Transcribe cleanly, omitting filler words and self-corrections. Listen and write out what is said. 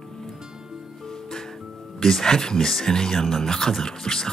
Biz hepimiz senin yanında ne kadar olursak